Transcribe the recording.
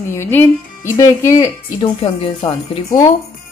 이유는 200일 이동평균선 그리고